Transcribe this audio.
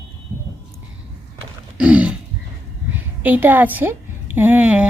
এইটা আছে। হ্যাঁ।